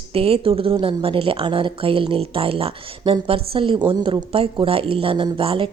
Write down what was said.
ಎಷ್ಟೇ ದುಡಿದ್ರೂ ನನ್ನ ಮನೇಲಿ ಹಣ ಕೈಯಲ್ಲಿ ನಿಲ್ತಾ ಇಲ್ಲ, ನನ್ನ ಪರ್ಸಲ್ಲಿ ₹1 ಕೂಡ ಇಲ್ಲ, ನನ್ನ ವ್ಯಾಲೆಟ್.